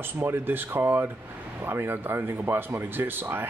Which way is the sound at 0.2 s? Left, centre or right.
Right.